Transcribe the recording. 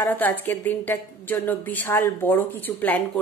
তারা তো আজকের দিনটার জন্য বিশাল বড় কিছু প্ল্যান।